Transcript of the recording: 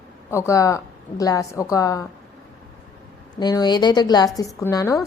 ఒక గ్లాస్, నేను ఏదైతే గ్లాస్ తీసుకున్నానో.